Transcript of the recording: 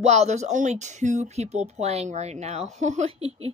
Wow, there's only 2 people playing right now.